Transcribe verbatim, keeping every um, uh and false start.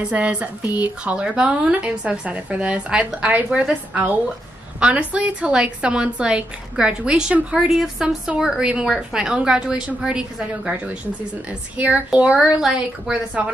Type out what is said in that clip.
This is the collarbone. I'm so excited for this. I'd, I'd wear this out honestly to like someone's like graduation party of some sort, or even wear it for my own graduation party because I know graduation season is here, or like wear this out on